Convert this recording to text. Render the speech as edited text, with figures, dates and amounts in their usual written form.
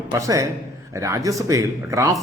പക്ഷേ രാജ്യസഭയിൽ ഡ്രാഫ്റ്റ്